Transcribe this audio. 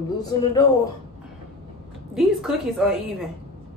Losing the door. These cookies are even.